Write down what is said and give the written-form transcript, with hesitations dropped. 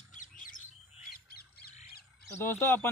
तो दोस्तों अपन।